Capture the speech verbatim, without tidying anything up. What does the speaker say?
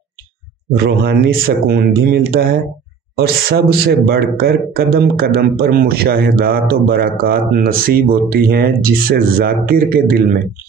रूहानी सुकून भी मिलता है और सबसे बढ़कर कदम कदम पर मुशाहिदात और बरक़ात नसीब होती हैं, जिससे ज़ाकिर के दिल में।